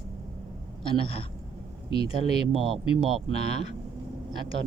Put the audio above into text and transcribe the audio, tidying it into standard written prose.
นั่นนะคะ มีทะเลหมอกมีหมอกหนา นะตอน